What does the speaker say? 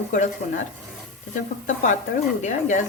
कडक होणार. त्याच्या फक्त पातळ होऊ द्या. गॅस.